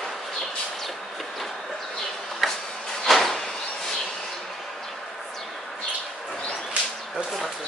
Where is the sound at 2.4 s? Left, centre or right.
Centre.